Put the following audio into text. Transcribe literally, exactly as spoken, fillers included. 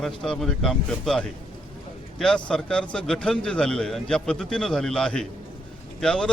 महाराष्ट्रामध्ये काम करतं आहे, त्या सरकारचं गठन जे झालेलं आहे आणि ज्या पद्धतीनं झालेलं आहे त्यावर.